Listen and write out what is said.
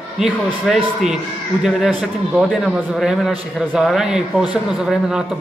Njihove svesti u 90. godinama za vreme naših razaranja i posebno za vreme NATO.